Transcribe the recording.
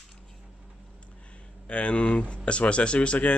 And as for accessories again,